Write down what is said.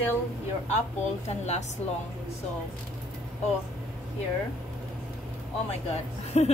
Your apple can last long. So, oh, here, oh my god.